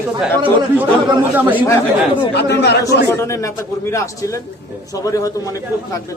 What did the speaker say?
24 ঘন্টার মধ্যে আমরা সিদ্ধান্ত সংগঠনের নেতা কর্মীরা আসছিলেন, সবারই হয়তো মনে ক্ষোভ থাকবে।